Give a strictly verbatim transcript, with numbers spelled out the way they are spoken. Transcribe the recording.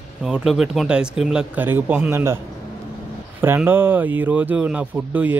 నోట్లో పెట్టుకుంటే ice క్రీమ్లా కరిగిపోతుందండి. Friend, ఈరోజు నా ఫుడ్.